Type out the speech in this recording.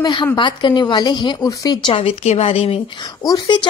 में हम बात करने वाले हैं उर्फी जावेद के बारे में। उर्फी।